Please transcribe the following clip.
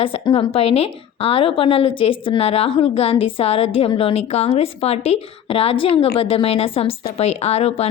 సంఘంపైనే ఆరోపణలు చేస్తున్న రాహుల్ గాంధీ సారథ్యంలోని కాంగ్రెస్ పార్టీ రాజ్యాంగబద్ధమైన సంస్థపై ఆరోపణలు.